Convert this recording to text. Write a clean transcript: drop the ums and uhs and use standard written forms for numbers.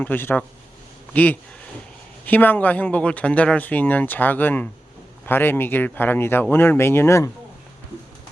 도시락이 희망과 행복을 전달할 수 있는 작은 바람이길 바랍니다. 오늘 메뉴는.